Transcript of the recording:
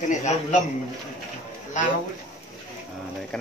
Cái này Lâm. Lao. Đấy, cái.